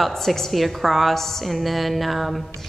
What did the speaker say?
About 6 feet across, and then